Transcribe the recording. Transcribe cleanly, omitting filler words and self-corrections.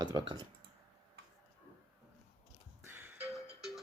Hadi bakalım.